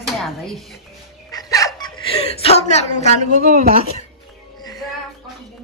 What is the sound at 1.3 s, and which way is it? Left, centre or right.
Chicken, centre.